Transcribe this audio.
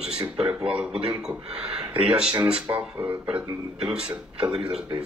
Вже всі перебували в будинку. Я ще не спав, дивився телевізор, здається.